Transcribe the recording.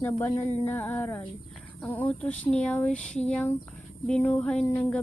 Na banal na aral. Ang utos ni Yahweh siyang binuhay ng.